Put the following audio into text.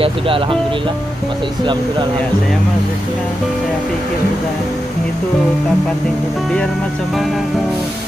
Ya sudah, alhamdulillah masuk Islam sudah, alhamdulillah. Ya, saya masuk Islam, saya pikir sudah itu tak penting sudah. Biar macam mana kau.